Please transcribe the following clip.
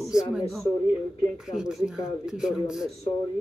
Messori, piękna muzyka Vittorio Messori.